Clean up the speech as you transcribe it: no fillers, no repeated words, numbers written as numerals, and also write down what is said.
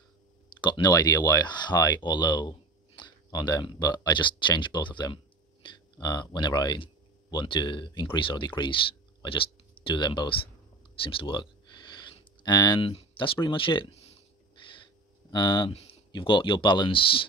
Got no idea why high or low on them, but I just change both of them whenever I want to increase or decrease. I just do them both. Seems to work. And that's pretty much it. You've got your balance.